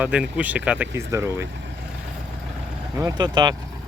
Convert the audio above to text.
Один кущик, а такий здоровий. Ну то так.